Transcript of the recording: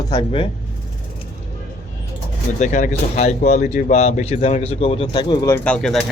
থাকবে। এখানে কিছু হাই কোয়ালিটি বা বেশি দামের কিছু কবুতর থাকবে, ওইগুলো আমি কালকে দেখাই।